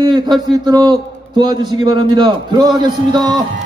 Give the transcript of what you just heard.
갈 수 있도록 도와주시기 바랍니다. 들어가겠습니다.